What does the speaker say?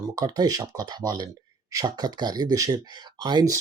কর্মকর্তা এসব কথা বলেন। সাক্ষাৎকারে দেশের আইন।